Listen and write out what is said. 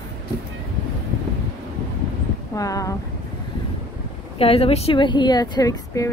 Wow. Guys, I wish you were here to experience.